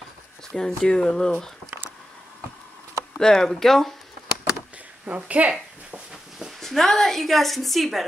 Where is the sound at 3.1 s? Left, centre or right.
Centre.